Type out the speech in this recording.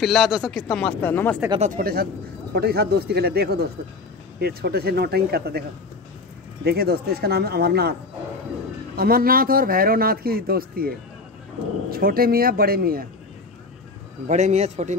पिल्ला दोस्तों कितना मस्त है, नमस्ते करता छोटे के साथ दोस्ती कर लिया। देखो दोस्तों ये छोटे से नौटंकी करता, देखो देखिए दोस्तों इसका नाम है अमरनाथ। अमरनाथ और भैरवनाथ की दोस्ती है, छोटे मियाँ बड़े मियाँ, बड़े मियाँ छोटे।